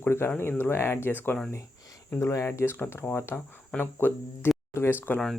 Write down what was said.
చిక్కుడుకాయలను ఇందులో యాడ్ చేసుకోవాలండి. ఇందులో యాడ్ చేసుకున్న తర్వాత మనం కొద్దిగా వేసుకోవాలండి.